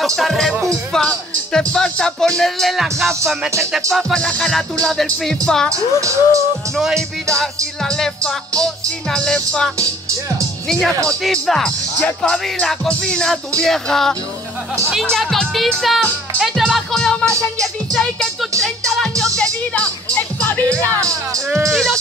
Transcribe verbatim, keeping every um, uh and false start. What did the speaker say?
Está rebufa, te falta ponerle la gafa, meterte fafa en la carátula del FIFA. No hay vida sin la lefa o sin alefa. Niña cotiza y espabila, cocina tu vieja. Niña cotiza, he trabajado más en dieciséis que en tus treinta años de vida. ¡Espabila! Y no